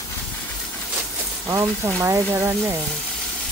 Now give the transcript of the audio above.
엄청 많이 자랐네.